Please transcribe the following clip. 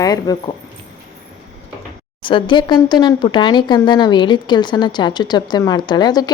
ಇರಬೇಕು. ಸದ್ಯಕ್ಕಂತೂ ನನ್ನ ಪುಟಾಣಿ ಕಂದ ನಾವು ಹೇಳಿದ ಕೆಲಸನ ಚಾಚು ಚಪ್ಪದೆ ಮಾಡ್ತಾಳೆ. ಅದಕ್ಕೆ.